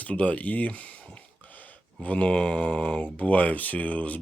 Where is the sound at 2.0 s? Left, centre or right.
Left.